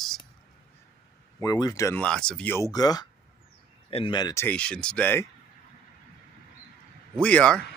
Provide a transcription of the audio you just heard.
Where we've done lots of yoga and meditation today. We are.